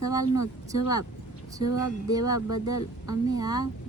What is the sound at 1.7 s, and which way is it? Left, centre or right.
Speech, left.